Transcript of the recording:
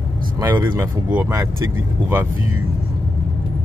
So my raise my phone go up, I take the overview.